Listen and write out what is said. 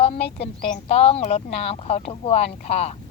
ไม่จำเป็นต้องรดน้ำเขาทุกวันค่ะ